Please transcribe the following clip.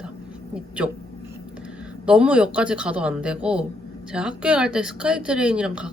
이쪽. 너무 역까지 가도 안 되고 제가 학교에 갈 때 스카이트레인이랑